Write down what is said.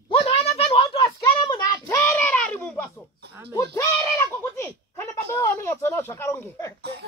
Munhu anofanirwa kuti wasikana munhu ateerera ari mumba so. Kuteerera kwokuti kana baba vanonyatsoona zvakarongeka.